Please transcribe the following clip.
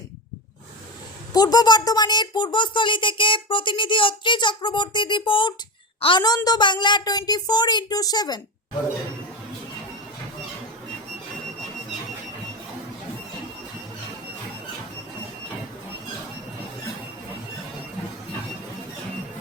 পূর্ব বর্ধমানের পূর্বস্থলী থেকে প্রতিনিধি অত্রি চক্রবর্তীর report, Ananda Bangla 24x7।